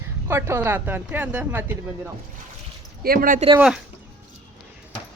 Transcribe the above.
ಕೊಟ್ಟು ಹೋದ್ರ ಆತ ಅಂತೇಳಿ ಅಂದ ಮತ್ತೆ ಇಲ್ಲಿ ಬಂದ್ವಿ ನಾವು. ಏನು ಮಾಡತ್ತೀರವ್ವ?